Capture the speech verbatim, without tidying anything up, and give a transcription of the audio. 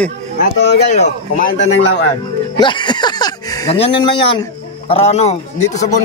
Nga to guys, oh, kumain tayo ng lawag. Ganyan din man yan. Para ano, dito sa bundok.